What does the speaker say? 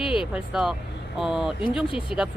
벌써 윤종신 씨가.